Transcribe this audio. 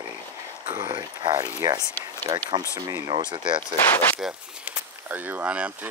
Good potty, yes. That comes to me, knows that that's it. That. Are you on empty?